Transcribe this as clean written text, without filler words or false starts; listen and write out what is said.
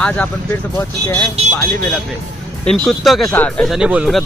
आज अपन फिर से पहुंच चुके हैं पाली मेला पे इन कुत्तों के साथ। ऐसा नहीं बोलूंगा।